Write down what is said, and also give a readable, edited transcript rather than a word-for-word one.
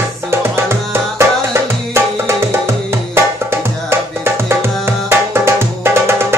على أهل الحجاب.